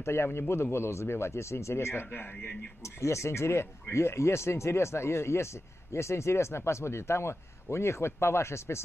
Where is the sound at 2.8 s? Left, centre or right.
Left.